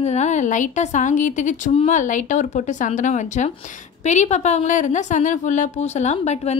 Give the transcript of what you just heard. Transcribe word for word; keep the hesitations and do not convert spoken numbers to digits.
லைட்டாக சாங்கியத்துக்கு சும்மா லைட்டாக ஒரு பொட்டு சந்தனம் வச்சேன். பெரிய பாப்பாவங்களாம் இருந்தால் சந்தனம் ஃபுல்லாக பூசலாம். பட் வந்து.